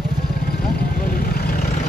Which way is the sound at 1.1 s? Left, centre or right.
Left.